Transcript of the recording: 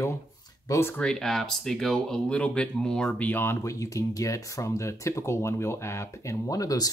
Both great apps. They go a little bit more beyond what you can get from the typical Onewheel app. And one of those